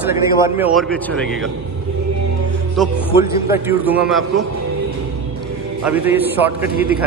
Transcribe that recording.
लगने के बाद में और भी अच्छा लगेगा। तो फुल जिम का टूर दूंगा मैं आपको, अभी तो ये शॉर्टकट ही दिखाया।